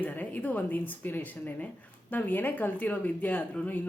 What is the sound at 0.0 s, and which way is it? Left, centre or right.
A woman's voice, left.